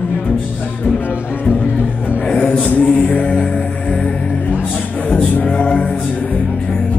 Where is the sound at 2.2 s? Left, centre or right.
Left.